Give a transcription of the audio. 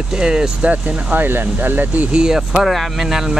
ستاتن آيلاند التي هي فرع من.